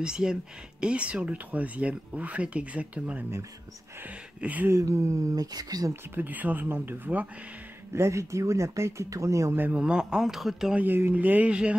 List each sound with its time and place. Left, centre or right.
0.0 s speech: centre
4.4 s speech: centre
4.7 s speech: right
5.3 s speech: right
6.1 s speech: right
7.9 s speech: right
9.6 s speech: centre
10.8 s speech: right